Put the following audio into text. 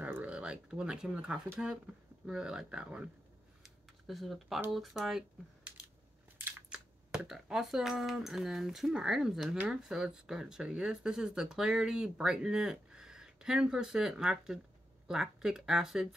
I really like. The one that came in the coffee cup. Really like that one. This is what the bottle looks like. Put that awesome. And then two more items in here. So let's go ahead and show you this. This is the Clarity Brighten It 10% lactic acid.